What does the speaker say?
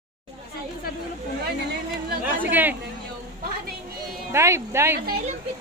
Sige. Dive, dive.